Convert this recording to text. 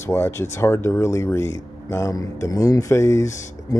Watch, it's hard to really read. The moon phase,